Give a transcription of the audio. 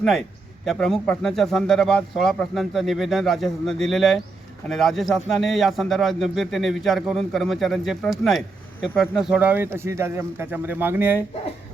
आहेत. त्या प्रमुख प्रश्नाच्या संदर्भात 16 प्रश्नांचं निवेदन राज्य शासनाने दिलेलं आहे आणि राज्य शासनाने या संदर्भात गंभीरतेने विचार करून कर्मचाऱ्यांचे प्रश्न आहेत ते प्रश्न सोडावेत अशी त्याच्यामध्ये मागणी आहे.